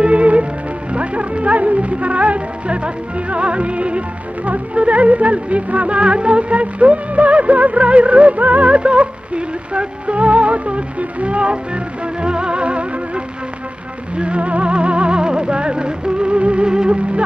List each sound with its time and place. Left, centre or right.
0.0 s music: right